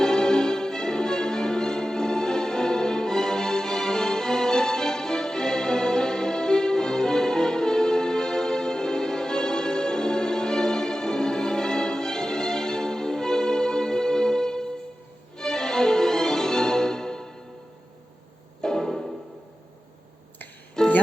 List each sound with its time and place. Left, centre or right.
0.0 s music: centre
18.6 s music: centre
20.8 s music: centre